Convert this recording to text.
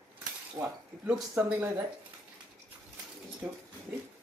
One. It looks something like that. Two, three.